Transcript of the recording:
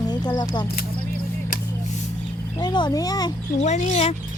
นี้ก็แล้วกัน ไม่หล่อนี้ไอ้หนูไว้นี่ไง